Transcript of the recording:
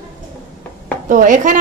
তো এখানে।